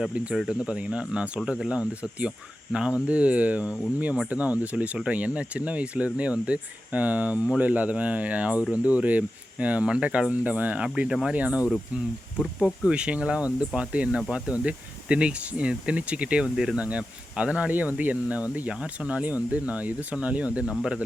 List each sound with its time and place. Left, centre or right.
0.3 s speech: centre
11.1 s speech: centre
11.3 s speech: right
12.4 s speech: centre
12.9 s speech: centre